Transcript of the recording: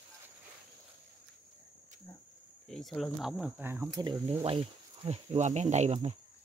Đi sau lưng ổng là bạn không thấy đường để quay. Thôi, đi qua mấy anh đây bằng đây.